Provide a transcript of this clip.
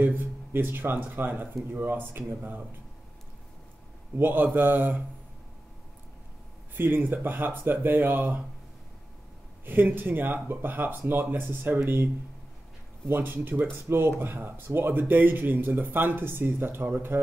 With this trans client I think you were asking about, what are the feelings that perhaps that they are hinting at but perhaps not necessarily wanting to explore perhaps? What are the daydreams and the fantasies that are occurring?